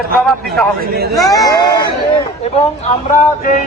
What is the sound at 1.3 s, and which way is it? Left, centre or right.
Speech, centre.